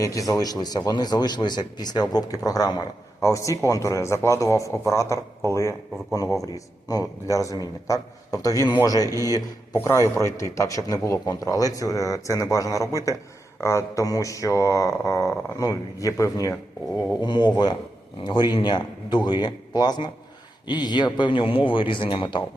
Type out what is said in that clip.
Які залишилися, вони залишилися після обробки програмою. А ось ці контури закладував оператор, коли виконував різ. Ну, для розуміння, так? Тобто він може і по краю пройти так, щоб не було контуру, але це не бажано робити, тому що ну, є певні умови горіння дуги плазми і є певні умови різання металу.